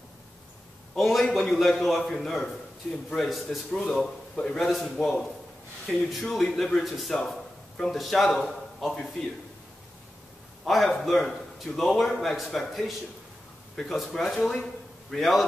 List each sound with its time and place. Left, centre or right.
0.9 s a man's voice: centre
10.6 s a man's voice: centre